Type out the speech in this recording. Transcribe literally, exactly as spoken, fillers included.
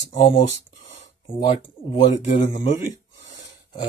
Almost like what it did in the movie. Uh,